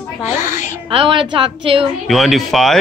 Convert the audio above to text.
5. I want to talk to. You want to do 5?